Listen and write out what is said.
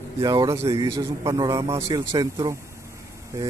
Y ahora se divisa un panorama hacia el centro.